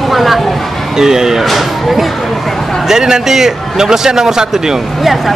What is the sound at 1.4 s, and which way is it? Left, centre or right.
Speech, centre.